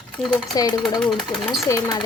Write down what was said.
ఇంకొక సైడ్ కూడా కుడుతున్నా, సేమ్ అదే.